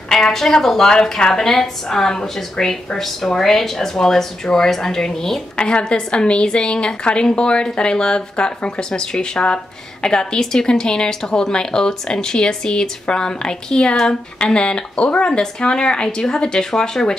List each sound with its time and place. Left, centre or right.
0.1 s a woman's voice: centre
5.6 s a woman's voice: left